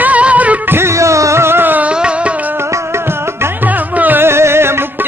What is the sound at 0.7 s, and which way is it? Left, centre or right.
Music, right.